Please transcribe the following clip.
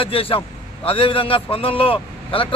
చేశాం. అదేవిధంగా స్పందనలో కలెక్టర్.